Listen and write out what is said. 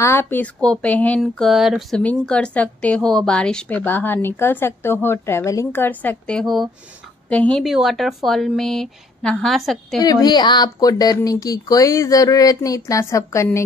आप इसको पहनकर स्विमिंग कर सकते हो, बारिश पे बाहर निकल सकते हो, ट्रैवलिंग कर सकते हो, कहीं भी वाटरफॉल में नहा सकते हो। फिर भी आपको डरने की कोई ज़रूरत नहीं इतना सब करने।